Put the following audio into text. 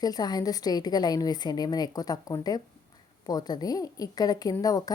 సహాయంతో స్ట్రైట్గా లైన్ వేసేయండి. ఏమైనా ఎక్కువ తక్కువ ఉంటే పోతుంది. ఇక్కడ కింద ఒక